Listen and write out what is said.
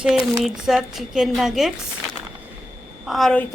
মির্জার chicken nuggets আর ওই।